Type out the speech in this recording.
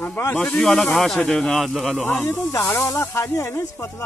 बांसुरी वाला घास है, देखो, आज लगा लो। हाँ, ये तो झाड़ वाला खाली है ना, इस पतला।